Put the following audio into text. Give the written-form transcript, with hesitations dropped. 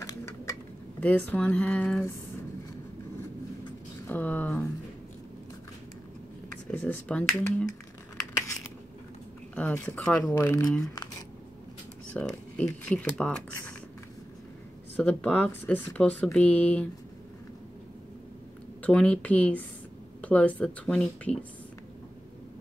This one has, is a sponge in here? It's a cardboard in there. So you keep the box. So the box is supposed to be 20 piece plus a 20 piece.